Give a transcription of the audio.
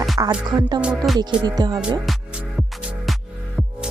আধ ঘন্টা মতো রেখে দিতে হবে।